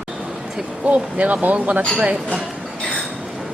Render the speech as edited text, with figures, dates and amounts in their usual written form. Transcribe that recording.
됐고, 내가 먹은 거나 찍어야겠다.